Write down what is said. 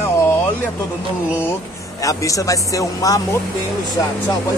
Olha, todo no look. A bicha vai ser uma modelo já. Tchau, boy.